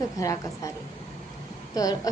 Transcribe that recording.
खरा कसा रे? तर.